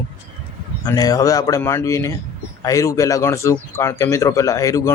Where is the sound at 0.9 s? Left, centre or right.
Centre.